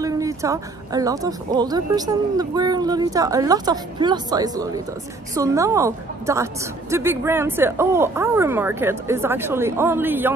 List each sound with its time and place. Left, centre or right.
0.0 s a woman's voice: centre